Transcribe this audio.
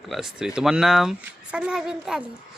Class 3। তোমার নাম? সামিহা বিনতে আলী।